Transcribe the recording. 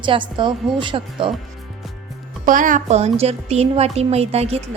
जास्त होऊ शकतं. पण आपण जर 3 वाटी मैदा घेतला.